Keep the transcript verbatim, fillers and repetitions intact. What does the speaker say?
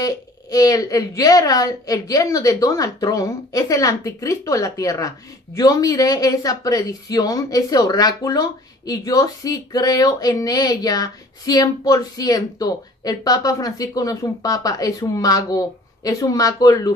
El, el Gerald, el yerno de Donald Trump, es el anticristo de la tierra. Yo miré esa predicción, ese oráculo, y yo sí creo en ella cien por ciento. El Papa Francisco no es un papa, es un mago, es un mago.